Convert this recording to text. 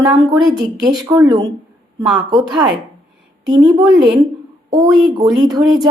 প্রণাম করে জিজ্ঞেস করলুম, মা কোথায়? তিনি বললেন, ওই গলি ধরে।